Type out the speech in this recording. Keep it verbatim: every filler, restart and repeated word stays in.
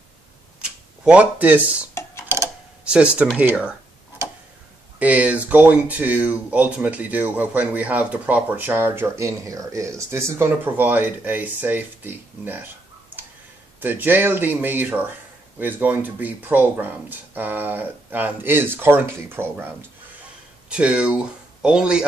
What this system here is going to ultimately do when we have the proper charger in here is this is going to provide a safety net. The J L D meter is going to be programmed uh, and is currently programmed to only